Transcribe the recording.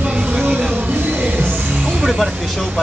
¿Cómo prepara este show para